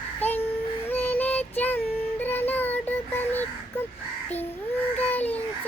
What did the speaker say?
എങ്ങനെ ചന്ദ്രനോടുപമിക്കും തിങ്കളിൻ.